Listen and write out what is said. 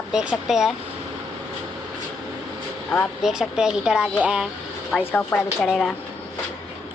देख सकते हैं, अब आप देख सकते हैं हीटर आ गया है और इसका ऊपर अभी चढ़ेगा।